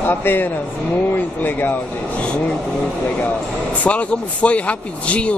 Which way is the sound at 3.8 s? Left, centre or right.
Centre.